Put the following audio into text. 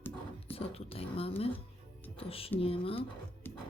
Co tutaj mamy? Też nie ma.